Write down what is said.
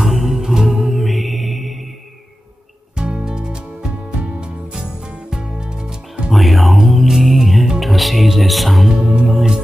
For me. I only had to see the sunlight.